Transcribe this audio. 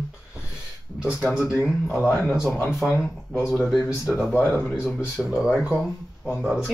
Das ganze Ding allein. Ne? So am Anfang war so der Babysitter dabei, damit ich so ein bisschen da reinkomme und alles.